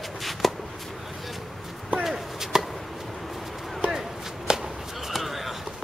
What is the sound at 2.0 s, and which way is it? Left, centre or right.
Chop, centre.